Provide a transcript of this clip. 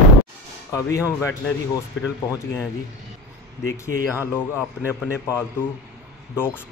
अभी हम veterinary hospital पहुंच गए हैं जी। देखिए यहाँ लोग अपने अपने पालतू डॉग्स।